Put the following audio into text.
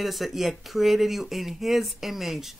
Said he had created you in his image.